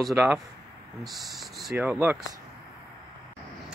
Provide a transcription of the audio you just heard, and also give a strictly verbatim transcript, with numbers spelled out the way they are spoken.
Close it off and see how it looks.